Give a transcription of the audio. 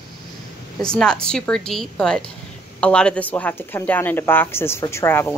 It's not super deep, but a lot of this will have to come down into boxes for travel.